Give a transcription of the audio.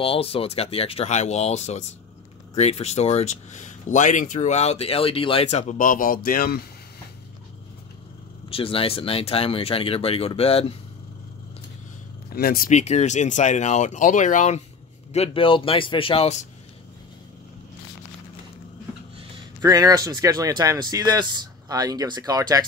Walls, so it's got the extra high walls, so it's great for storage. Lighting throughout, the LED lights up above all dim, which is nice at nighttime when you're trying to get everybody to go to bed. And then speakers inside and out, all the way around. Good build, nice fish house. If you're interested in scheduling a time to see this, you can give us a call or text.